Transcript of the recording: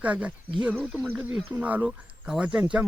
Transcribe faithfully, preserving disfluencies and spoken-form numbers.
काय काय गेलो होतो म्हटलं, भेटून आलो. कवा त्यांच्या.